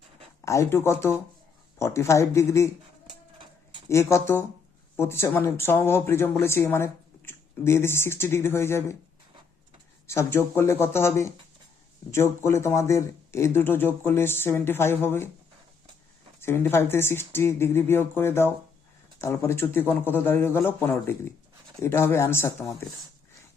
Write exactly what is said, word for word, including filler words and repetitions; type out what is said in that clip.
I two কত? Forty five degree. এ কত? প্রতি মানে সমবাহু প্রিজম বলেছি, এ মানে দিয়ে দিয়েছি সিক্সটি ডিগ্রি হয়ে যাবে। সব যোগ করলে কত হবে? যোগ করলে তোমাদের এই দুটো যোগ করলে সেভেন্টি ফাইভ হবে। সেভেন্টি ফাইভ থেকে সিক্সটি ডিগ্রি বিয়োগ করে দাও, তারপরে চ্যুতিকোণ কত দাঁড়িয়ে গেল? পনেরো ডিগ্রি। এটা হবে অ্যান্সার তোমাদের।